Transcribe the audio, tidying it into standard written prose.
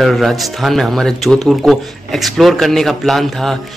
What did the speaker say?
राजस्थान में हमारे जोधपुर को एक्सप्लोर करने का प्लान था।